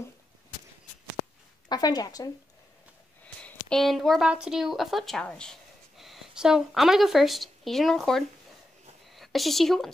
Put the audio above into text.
My friend Jackson. And we're about to do a flip challenge. So I'm gonna go first. He's gonna record. Let's just see who wins.